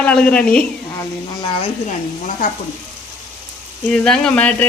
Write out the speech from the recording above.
அழகுராணி. நல்லா அழகுராணி மிளகா பொடி. இதுதாங்க மேட்ரு.